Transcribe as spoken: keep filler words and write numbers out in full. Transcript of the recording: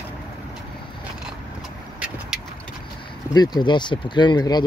Bitno da se pokrenuli radovi.